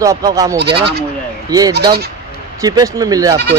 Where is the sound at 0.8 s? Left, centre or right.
Right.